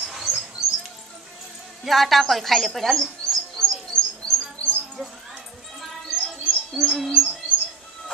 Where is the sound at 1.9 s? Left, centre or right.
Centre.